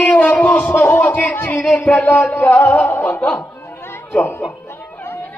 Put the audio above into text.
অত সহজে ছিঁড়ে ফেলা যায়? চল।